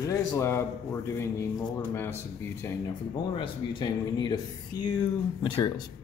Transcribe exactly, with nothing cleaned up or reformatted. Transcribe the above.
Today's lab, we're doing the molar mass of butane. Now for the molar mass of butane, we need a few materials.